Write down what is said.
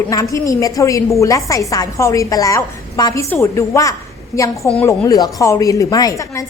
น้ำที่มีเมทิลีนบลูและใส่สารคลอรีนไปแล้ว มาพิสูจน์ดูว่ายังคงหลงเหลือคลอรีนหรือไม่ จากนั้น